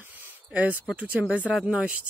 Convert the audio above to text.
Z poczuciem bezradności.